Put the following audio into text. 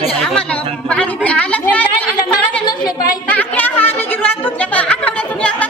आम्हाला पाणी आलंच नाही. टाक्या हा गिरवा धुतल्या, पण आठवड्यातून एकदा.